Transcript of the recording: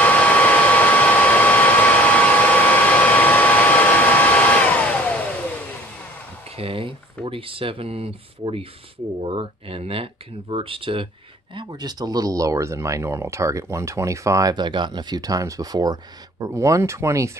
Okay, 47.44, and that converts to, we're just a little lower than my normal target, 125 that I've gotten a few times before. We're at 123.